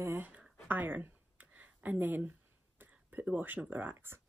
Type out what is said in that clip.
iron and then put the washing over the racks.